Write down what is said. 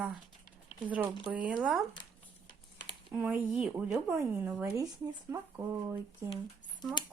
Зробила. Мої улюблені новорічні смаколики.